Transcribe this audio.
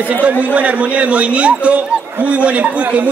Presentó muy buena armonía de movimiento, muy buen empuje, muy